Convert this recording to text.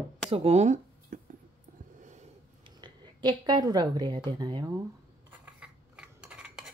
소금, 깻가루라고 그래야 되나요?